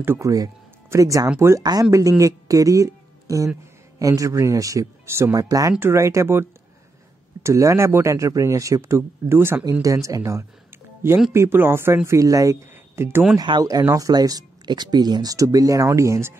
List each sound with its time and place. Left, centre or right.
0.0 s speech: right
0.8 s speech: right
5.3 s speech: right
5.8 s speech: right
7.4 s speech: right
9.7 s speech: right
11.3 s speech: right
13.6 s speech: right
15.3 s speech: right